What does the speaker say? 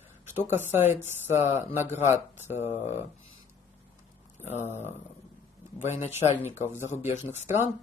Что касается наград военачальников зарубежных стран,